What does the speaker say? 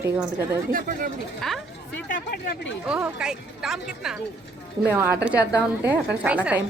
ఉంది కదా ఇది. మేము ఆర్డర్ చేద్దామంటే అక్కడ చాలా టైం.